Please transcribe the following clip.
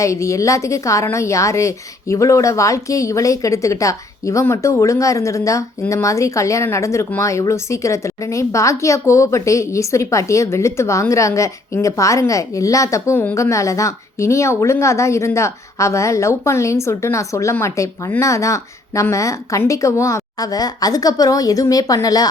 இது எல்லாத்துக்கும் காரணம் யாரு? இவளோட வாழ்க்கையை இவளே கெடுத்துக்கிட்டா. இவன் மட்டும் ஒழுங்கா இருந்திருந்தா இந்த மாதிரி கல்யாணம் நடந்திருக்குமா எவ்வளோ சீக்கிரத்தில்? உடனே பாக்கியா கோவப்பட்டு ஈஸ்வரி பாட்டியை வெளுத்து வாங்குறாங்க. இங்கே பாருங்க, எல்லா தப்பும் உங்கள் மேலே தான். இனியா ஒழுங்காதான் இருந்தா. அவ லவ் பண்ணலேன்னு சொல்லிட்டு நான் சொல்ல மாட்டேன், பண்ணாதான் நம்ம கண்டிக்கவும். அவ அதுக்கப்புறம் எதுவுமே பண்ணலை.